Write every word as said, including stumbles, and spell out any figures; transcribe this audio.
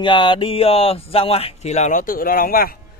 Đi uh, ra ngoài thì là nó tự nó đóng vào.